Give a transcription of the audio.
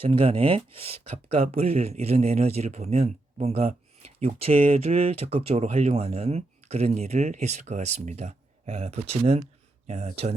천간에 갑갑을 이런 에너지를 보면 뭔가 육체를 적극적으로 활용하는 그런 일을 했을 것 같습니다. 부친은.